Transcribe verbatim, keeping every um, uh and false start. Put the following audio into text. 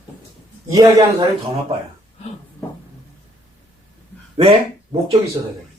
이야기하는 사람이 더 나빠요. 왜? 목적이 있어서 그래.